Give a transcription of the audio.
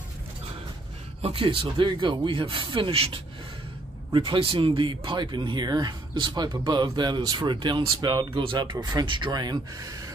Okay, so there you go. We have finished replacing the pipe in here. This pipe above, that is for a downspout, goes out to a French drain.